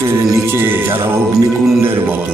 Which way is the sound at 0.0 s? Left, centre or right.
Right.